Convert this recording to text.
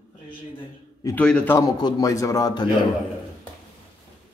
Frižider. I to ide tamo kod iza vrata lijevo. Ja.